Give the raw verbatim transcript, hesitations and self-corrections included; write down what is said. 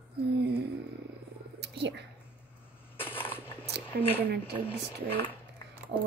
Mm, here. And we're gonna dig straight.